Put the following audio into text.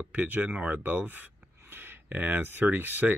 A pigeon or a dove. And 36.